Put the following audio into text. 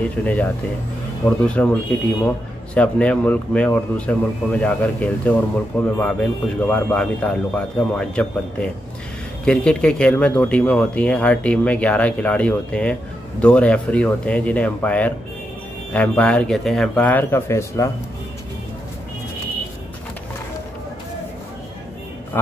चुने जाते हैं और दूसरे मुल्क की टीमों से अपने मुल्क में और दूसरे मुल्कों में जाकर खेलते हैं और मुल्कों में माबैन खुशगवार बाहमी ताल्लुकात का मूजिब बनते हैं। क्रिकेट के खेल में दो टीमें होती हैं। हर टीम में 11 खिलाड़ी होते हैं। दो रेफरी होते हैं जिन्हें एम्पायर कहते हैं। एम्पायर का फ़ैसला।